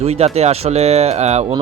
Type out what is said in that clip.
দুই দাঁতে আসলে।